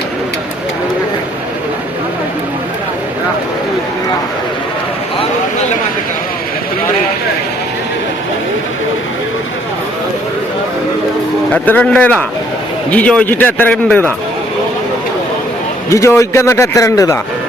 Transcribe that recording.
എത്ര ഉണ്ടെന്നാ ജി ചോദിച്ചിട്ട്? എത്ര ഉണ്ടെന്നാ ജി ചോദിക്കുന്നിട്ട്? എത്ര ഉണ്ടെന്നാ?